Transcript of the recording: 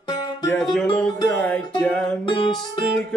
Για δυο λογάκια μυστικά.